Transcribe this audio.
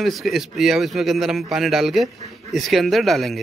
इसमें के अंदर हम पानी डाल के इसके अंदर डालेंगे।